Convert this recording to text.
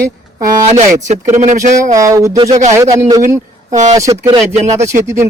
आले आहेत. शेतकरी म्हणण्यापेक्षा उद्योजक आहेत आणि नवीन शेतकरी आहेत, ज्यांना आता शेतीत.